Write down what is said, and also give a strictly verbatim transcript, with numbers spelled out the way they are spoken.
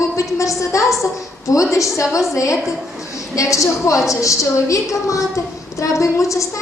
Купить мерседеса, будешся возити. Якщо хочеш чоловіка мати, треба йому частенько.